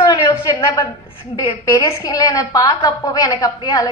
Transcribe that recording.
யோசிச்சிருந்தேன். But பெரிய ஸ்கிரீன்ல என்னை பார்க்கப்போவே எனக்கு அப்படியே.